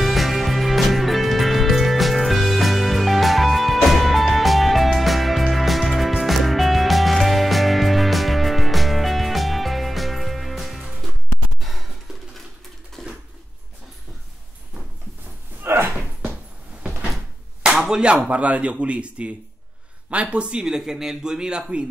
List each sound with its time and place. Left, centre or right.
0.0 s music: centre
11.6 s a sound: centre
13.0 s a sound: centre
15.6 s slam: right
17.6 s clapping: centre
18.3 s speech: right